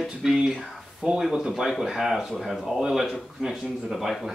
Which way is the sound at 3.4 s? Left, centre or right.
Centre.